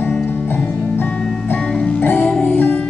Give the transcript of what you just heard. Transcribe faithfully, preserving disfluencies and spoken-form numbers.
Merry.